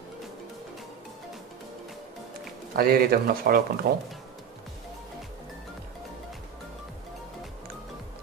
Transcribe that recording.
அதே ரிதமில் ஃபாலோ பண்ணுறோம்.